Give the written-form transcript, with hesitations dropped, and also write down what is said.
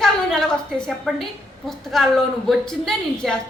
పుస్తకాల్లో ఎలాగొస్తాయి చెప్పండి? పుస్తకాల్లోను వచ్చిందే నేను చేస్తాను.